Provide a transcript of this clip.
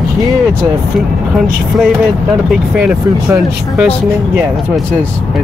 Here it's a fruit punch flavor. Not a big fan of fruit punch personally. Yeah, that's what it says right